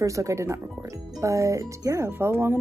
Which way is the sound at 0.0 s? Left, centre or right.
Right.